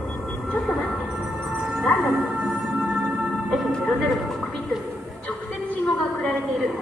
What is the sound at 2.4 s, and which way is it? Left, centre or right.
Music, centre.